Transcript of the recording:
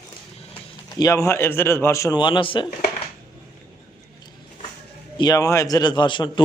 Yamaha FZS version 1 আছে, Yamaha FZS version 2।